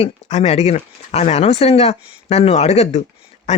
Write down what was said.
ఆమె అడిగిన. ఆమె అనవసరంగా నన్ను అడగద్దు.